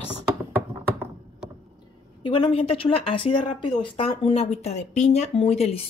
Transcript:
Y bueno, mi gente chula, así de rápido está una agüita de piña, muy deliciosa.